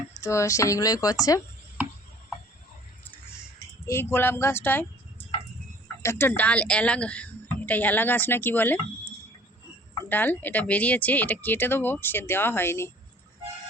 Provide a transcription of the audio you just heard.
তো সেইগুলোই করছে। এই গোলাপ গাছটায় একটা ডাল এলা, এটা এলা গাছ না কি বলে, ডাল এটা বেরিয়েছে, এটা কেটে দেবো, সে দেওয়া হয়নি।